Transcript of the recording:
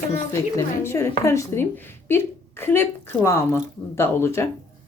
Su eklemeyi. Şöyle karıştırayım. Bir krep kıvamı da olacak.